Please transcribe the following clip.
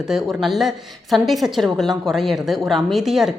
ஒரு நல்ல சண்டை சச்சரவுகள்லாம் குறையிறது, ஒரு அமைதியாக.